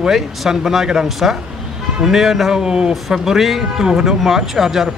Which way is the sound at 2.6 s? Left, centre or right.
Centre.